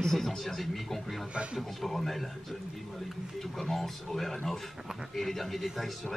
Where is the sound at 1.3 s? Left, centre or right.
Right.